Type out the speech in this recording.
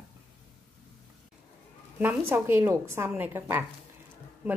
Nấm sau khi luộc xong này các bạn. Mình